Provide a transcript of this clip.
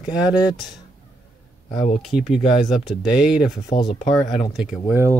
At it. I will keep you guys up to date. If it falls apart, I don't think it will.